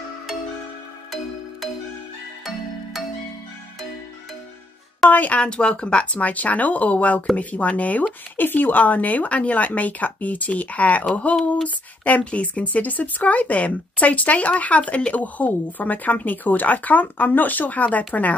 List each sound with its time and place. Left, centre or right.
2.4 s music: centre
5.1 s speech: left
5.4 s speech: centre